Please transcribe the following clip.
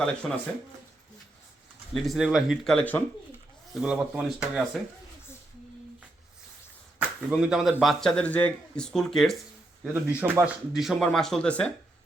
Collection আছে লেডিসের, এগুলো hit collection, এগুলো বর্তমান স্টকে আছে। এবং কিন্তু আমাদের বাচ্চাদের যে স্কুল কিডস, যেহেতু ডিসেম্বর মাস চলতেছে।